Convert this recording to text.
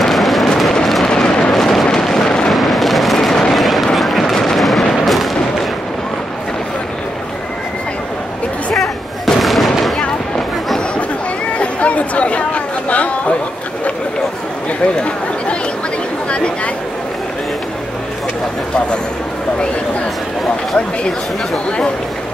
可以，也可以的。你對我哋影啦，仔仔。爸爸，爸爸，哎，你去骑一小。